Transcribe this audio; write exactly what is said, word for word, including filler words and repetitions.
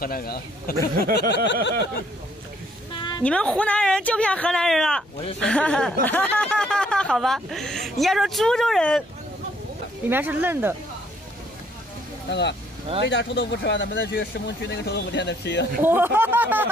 河南人。你们湖南人就骗河南人了。我是山西人。好吧，你要说株洲人，里面是嫩的。大哥，这家臭豆腐吃完，咱们再去石门区那个臭豆腐店再吃一个。哇。